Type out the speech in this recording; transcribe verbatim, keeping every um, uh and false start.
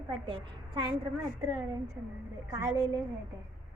பார்த்தேன். சாயந்தரமாக எடுத்துட்டு வரேன்னு சொன்னார். காலையிலே கேட்டேன்.